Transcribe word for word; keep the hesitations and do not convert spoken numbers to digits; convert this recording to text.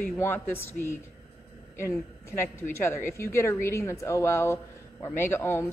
You want this to be in connected to each other. If you get a reading that's O L or megaohms,